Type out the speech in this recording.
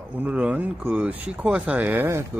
오늘은 그 시코아사의 그